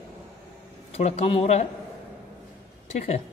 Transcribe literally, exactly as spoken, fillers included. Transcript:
थोड़ा कम हो रहा है, ठीक है।